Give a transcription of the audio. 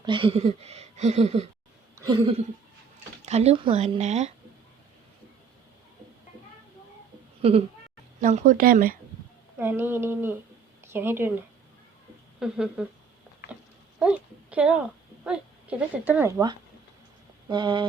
เขาลูบหัวนะ น้องพูดได้ไหม นี่นี่นี่เขียนให้ดูหน่อย เฮ้ย เขียนแล้วเหรอเฮ้ย เขียนได้เสร็จตั้งไหนวะ